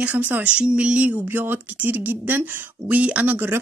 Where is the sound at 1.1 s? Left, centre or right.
Right.